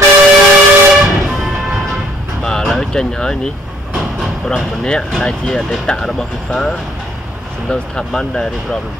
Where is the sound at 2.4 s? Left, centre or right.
Centre.